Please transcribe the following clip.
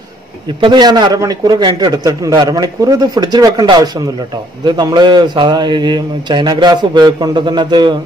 ഇപ്പം ഇത് ഞാൻ അരമണിക്കൂർ കഴിഞ്ഞിട്ട് എടുത്തിട്ടുണ്ട്. അരമണിക്കൂർ ഇത് ഫ്രിഡ്ജിൽ വെക്കേണ്ട ആവശ്യമൊന്നുമില്ല കേട്ടോ. ഇത് നമ്മൾ ഈ ചൈന ഗ്രാസ് ഉപയോഗിക്കൊണ്ട് തന്നെ ഇത്